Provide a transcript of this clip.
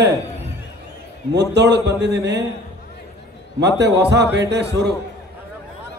ಮುದ್ದೋಳಕ್ಕೆ ಬಂದಿದ್ದೀನಿ, ಮತ್ತೆ ಹೊಸ ಬೇಟೆ ಶುರು.